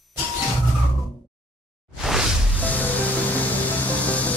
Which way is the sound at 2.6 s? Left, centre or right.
Left.